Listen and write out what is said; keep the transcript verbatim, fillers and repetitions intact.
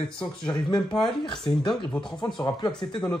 Cette sanction, j'arrive même pas à lire, c'est une dingue, votre enfant ne sera plus accepté dans notre